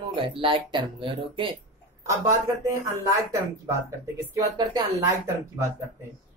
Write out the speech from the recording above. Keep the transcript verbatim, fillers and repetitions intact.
हो गए, like term हो गए। ओके, अब बात करते हैं अनलाइक टर्म की बात करते हैं। किसकी बात करते हैं? अनलाइक टर्म की बात करते हैं।